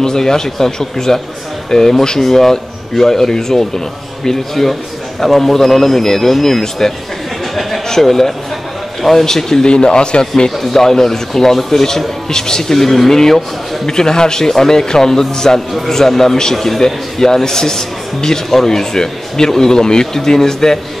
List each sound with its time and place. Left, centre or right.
0.0 s a man's voice: centre
8.0 s a man's voice: centre
9.7 s a man's voice: left
10.6 s a man's voice: centre